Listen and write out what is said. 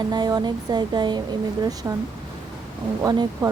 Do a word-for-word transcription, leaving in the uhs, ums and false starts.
নাই, অনেক জায়গায় ইমিগ্রেশন অনেক।